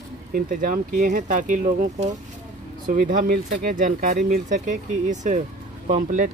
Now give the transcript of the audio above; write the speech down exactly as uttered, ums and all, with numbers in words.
इंतज़ाम किए हैं ताकि लोगों को सुविधा मिल सके, जानकारी मिल सके कि इस पम्पलेट।